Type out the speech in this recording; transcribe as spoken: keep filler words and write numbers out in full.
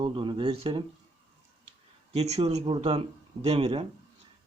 Olduğunu belirtelim. Geçiyoruz buradan demire.